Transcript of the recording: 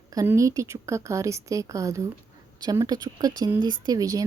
కన్నీటి చుక్క కారిస్తే కాదు, చెమట చుక్క చిందిస్తే విజయం.